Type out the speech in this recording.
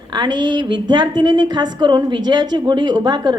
आणि विद्यार्थिनींनी खास करून विजयाची गुढी उभा करणं.